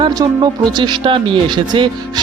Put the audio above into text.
জন্য প্রচেষ্টা নিয়ে এসেছে।